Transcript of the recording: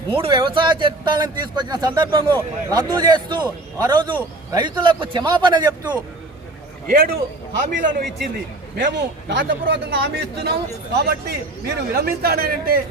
3 వ్యవసాయ చట్టాలను తీసుకొచ్చిన సందర్భంలో రద్దు చేస్తూ ఆ రోజు రైతులకు క్షమాపణ చెప్తూ 7 హామీలను ఇచ్చింది. మేము రాతపూర్వకంగా హామీ ఇస్తున్నాము కాబట్టి మీరు విరమించాలంటే.